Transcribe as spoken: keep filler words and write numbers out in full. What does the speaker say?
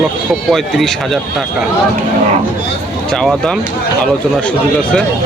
লক্ষ পঁয়ত্রিশ হাজার টাকা চাওয়া দাম, আলোচনার সুযোগ আছে।